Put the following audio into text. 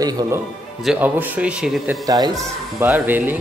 হলো যে অবশ্যই সিঁড়িতে টাইলস বা রেলিং।